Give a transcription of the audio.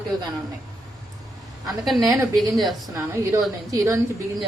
గానే ఉన్నాయి. అందుకని నేను బిగిన్ చేస్తున్నాను ఈ రోజు నుంచి. బిగిన్.